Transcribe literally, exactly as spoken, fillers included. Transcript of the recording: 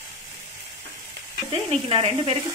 இன்னைக்கு நான் ரெண்டு பேருக்கு.